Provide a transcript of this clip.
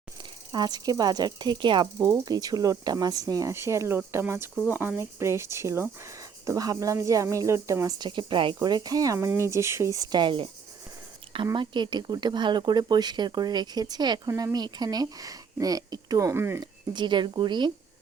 আজকে বাজার থেকে আব্বু কিছু লোট্টা মাছ নিয়ে আসে, আর লোট্টা মাছগুলো অনেক ফ্রেশ ছিল। তো ভাবলাম যে আমি লোট্টা মাছটাকে ফ্রাই করে খাই আমার নিজস্ব স্টাইলে। আম্মা কেটে কুটে ভালো করে পরিষ্কার করে রেখেছে। এখন আমি এখানে একটু জিরার গুঁড়ি,